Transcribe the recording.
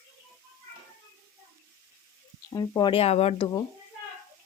আমি পরে আবার দেবো।